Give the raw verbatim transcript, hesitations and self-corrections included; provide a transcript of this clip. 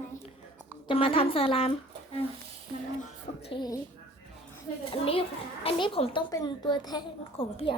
จะมาทำสลาม อ่ะมานั่ง โอเค อันนี้ อันนี้ผมต้องเป็นตัวแทนของพี่